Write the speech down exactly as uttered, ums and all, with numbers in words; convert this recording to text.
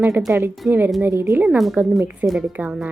നന്നായിട്ട് തെളിഞ്ഞ് വരുന്ന രീതിയിൽ നമുക്കൊന്ന് മിക്സ് ചെയ്തെടുക്കാവുന്നതാണ്.